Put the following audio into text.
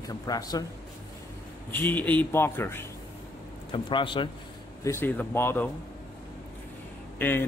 Compressor, GA Bocker compressor. This is the model. And